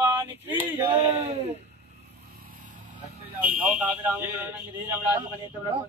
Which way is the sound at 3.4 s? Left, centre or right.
Centre.